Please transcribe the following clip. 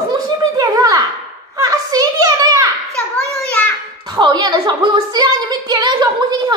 红心被点亮了啊！谁点的呀？小朋友呀！讨厌的小朋友，谁让你们点亮小红心给小？